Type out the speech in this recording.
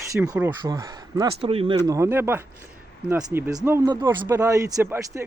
Всім хорошого настрою, мирного неба. У нас ніби знов на дощ збирається. Бачите,